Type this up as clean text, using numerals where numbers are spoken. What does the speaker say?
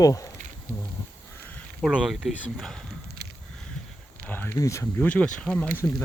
올라가게 되어 있습니다. 아, 이건 참 묘지가 참 많습니다.